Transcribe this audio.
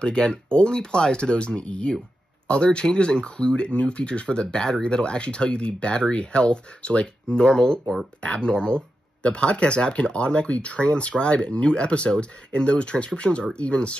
But again, only applies to those in the EU. Other changes include new features for the battery that'll actually tell you the battery health, so like normal or abnormal. The podcast app can automatically transcribe new episodes, and those transcriptions are even